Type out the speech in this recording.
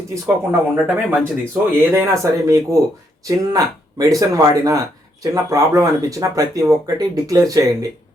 తీసుకోకుండా ఉండటమే మంచిది. సో ఏదైనా సరే మీకు చిన్న మెడిసిన్ వాడినా, చిన్న ప్రాబ్లం అనిపించినా ప్రతి ఒక్కటి డిక్లేర్ చేయండి.